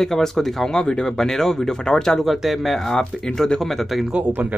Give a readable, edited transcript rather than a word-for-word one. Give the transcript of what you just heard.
Covers को दिखाऊंगा, video में बने रहो। वीडियो फटाफट चालू करते हैं। मैं आप इंट्रो देखो, मैं तब तक इनको ओपन कर।